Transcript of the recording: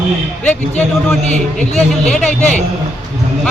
రేపు ఇచ్చేటటువంటి regulation late అయితే.